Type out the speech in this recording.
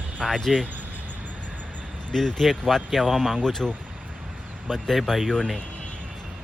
આજે દિલથી એક વાત કહેવા માગું છું બધે ભાઈઓને.